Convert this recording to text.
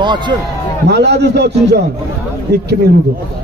Lochin. Malades Lochinjon. 2000 rubl.